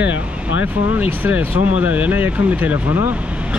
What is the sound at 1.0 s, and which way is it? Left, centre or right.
Speech, right.